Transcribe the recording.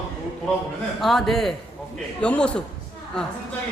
돌아보면은 아, 네. 어깨 옆모습. 가슴장이.